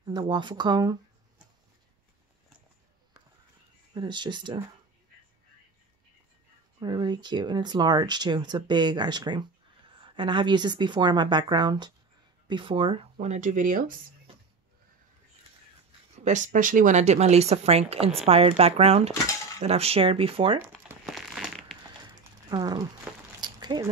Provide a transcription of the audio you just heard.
And the waffle cone. But it's just a really, really cute. And it's large too. It's a big ice cream. And I have used this before in my background before when I do videos. Especially when I did my Lisa Frank inspired background that I've shared before. Okay, and